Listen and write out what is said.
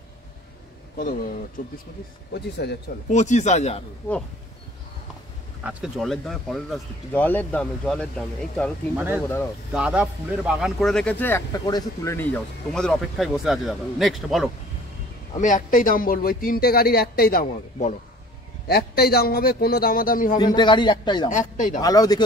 কত? 24, 25? 25,000, চলো। 25,000। ও, আজকে জলের দামে ফলের রস দিচ্ছে। জলের দামে, জলের দামে। এই তো আরো তিনটে মানে দেবো, দাঁড়াও। দাদা ফুলের বাগান করে রেখেছে, একটা করে এসে তুলে নিয়ে যাও, তোমাদের অপেক্ষায় বসে আছে দাদা। নেক্সট বলো। আমি একটাই দাম বলবো, এই তিনটে গাড়ির একটাই দাম হবে। বলো। একটাই দাম হবে, কোনো দামাদামি হবে না। তিনটে গাড়ি একটাই দাম। একটাই দাম। ভালো দেখে।